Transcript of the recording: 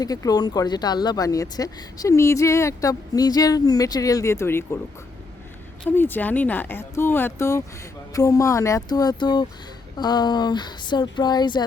থেকে ক্লোন করে যেটা আল্লাহ বানিয়েছে, সে নিজে একটা নিজের মেটেরিয়াল দিয়ে তৈরি করুক। আমি জানি না, এত এত প্রমাণ, এত এত সারপ্রাইজ।